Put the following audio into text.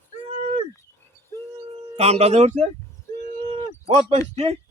কামটা যে হচ্ছে বহুত পাইছি।